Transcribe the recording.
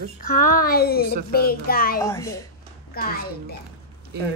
Kalbi kalbi kalbi.